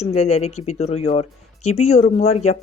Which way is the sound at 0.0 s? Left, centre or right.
Left.